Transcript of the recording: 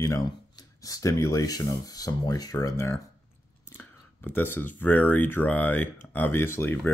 stimulation of some moisture in there. But this is very dry, obviously.